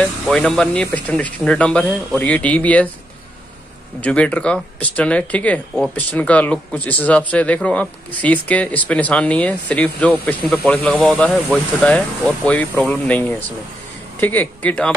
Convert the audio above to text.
कोई नंबर नहीं है, piston standard number है। और ये TVS Jupiter का पिस्टन है, ठीक है। और पिस्टन का लुक कुछ इस हिसाब से देख रहे हो आप, सीस के इस पे निशान नहीं है, सिर्फ जो पिस्टन पे पॉलिश लगा हुआ होता है वही छुटा है और कोई भी प्रॉब्लम नहीं है इसमें, ठीक है। किट आप।